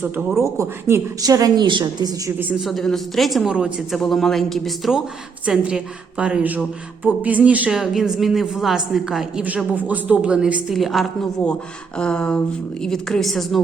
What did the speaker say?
Року. Ні, ще раніше, в 1893 році, це було маленьке бістро в центрі Парижу. Пізніше він змінив власника і вже був оздоблений в стилі арт-нуво і відкрився знову.